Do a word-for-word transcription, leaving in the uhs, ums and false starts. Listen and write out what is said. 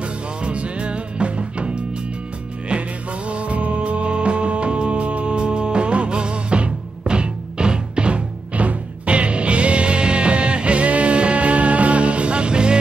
Pausing anymore. And yeah, I